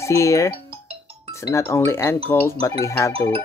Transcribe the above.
Here, it's not only ncols, but we have to